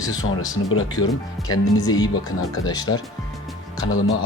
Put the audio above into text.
Sonrasını bırakıyorum. Kendinize iyi bakın arkadaşlar. Kanalıma